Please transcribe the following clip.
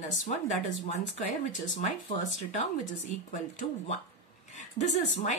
1, that is 1 square, which is my first term, which is equal to 1. This is my